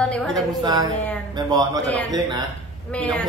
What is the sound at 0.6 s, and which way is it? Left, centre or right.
Speech, centre.